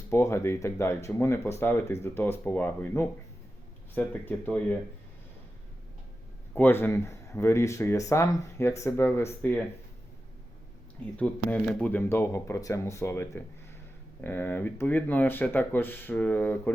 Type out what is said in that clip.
Спогади і так далі. Чому не поставитись до того з повагою? Ну, все-таки то є кожен вирішує сам, як себе вести. І тут не будемо довго про це мусолити. Відповідно, ще також.